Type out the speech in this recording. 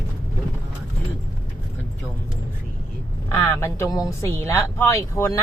พ่อชื่อบรรจงวงศรี บรรจงวงศรีแล้วพ่ออีกคนนะ